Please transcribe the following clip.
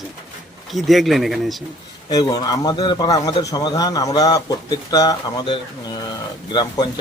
কি দেখলেন এখানে এসে? এবং আমাদের পাড়া আমাদের সমাধান, আমরা প্রত্যেকটা আমাদের গ্রাম পঞ্চায়েত।